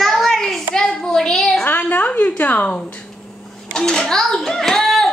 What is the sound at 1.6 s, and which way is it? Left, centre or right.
A woman's voice, left.